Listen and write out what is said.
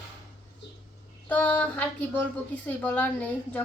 তো আর কি বলবো, কিছুই বলার নেই।